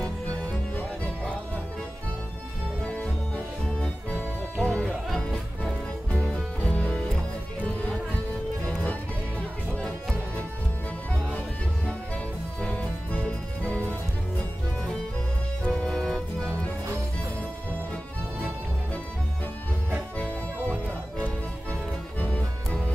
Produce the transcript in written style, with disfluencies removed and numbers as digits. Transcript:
Polka.